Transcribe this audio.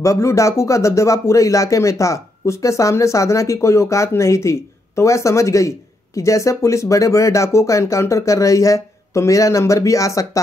बबलू डाकू का दबदबा पूरे इलाके में था, उसके सामने साधना की कोई औकात नहीं थी। तो वह समझ गई कि जैसे पुलिस बड़े बड़े डाकुओं का एनकाउंटर कर रही है तो मेरा नंबर भी आ सकता।